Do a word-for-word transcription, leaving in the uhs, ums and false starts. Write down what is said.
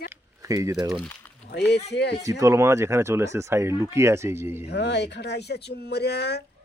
এই যে দেখুন, চিতল মাছ এখানে চলে এসেছে, সাইড লুকিয়ে আছে। এই যে, এই যে। হ্যাঁ, এখানে আইসা চুম মারিয়া।